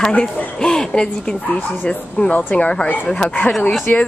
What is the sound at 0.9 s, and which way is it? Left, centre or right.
A woman's voice, left.